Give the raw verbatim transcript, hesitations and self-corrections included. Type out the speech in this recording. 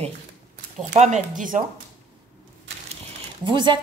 Pour pas mettre dix ans. Vous êtes.